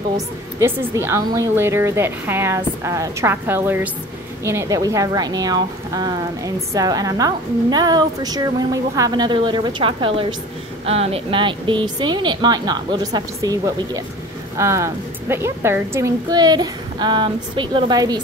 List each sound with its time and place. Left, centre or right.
0.6 s speech: centre